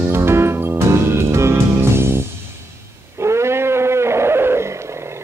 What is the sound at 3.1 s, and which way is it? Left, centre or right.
Wild animals, right.